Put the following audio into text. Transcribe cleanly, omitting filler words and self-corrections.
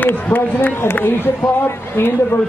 Is president of Asia Club and Diversity.